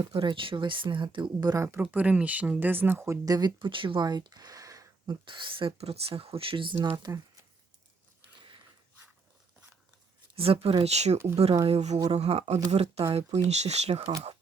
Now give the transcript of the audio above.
Заперечую весь негатив, убираю про переміщення, де знаходять, де відпочивають. От все про це хочуть знати. Заперечую, убираю ворога, одвертаю по інших шляхах.